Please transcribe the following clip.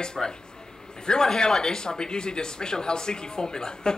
Hairspray. If you want hair like this, I've been using this special Helsinki formula.